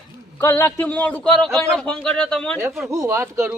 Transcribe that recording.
કલાકથી મોડું કરો, કઈનો ફોન કર્યો તમને? એ પણ હું વાત કરું.